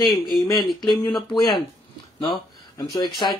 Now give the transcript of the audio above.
Name. Amen. I-claim nyo na po yan. No? I'm so excited.